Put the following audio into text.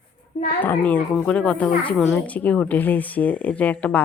তা আমি এরকম করে কথা বলছি, মনে হচ্ছে কি হোটেলে এসে এটা একটা।